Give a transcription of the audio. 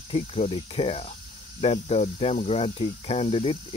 Particularly care that the Democratic candidate.